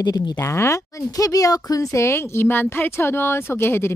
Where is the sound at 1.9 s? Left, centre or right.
Left.